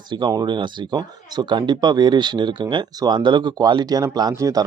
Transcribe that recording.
நர்சரிக்கும் அவங்களுடைய நர்சரிக்கும் ஸோ கண்டிப்பாக வேரியேஷன் இருக்குங்க. ஸோ அந்தளவுக்கு குவாலிட்டியான பிளான்ஸையும் தர.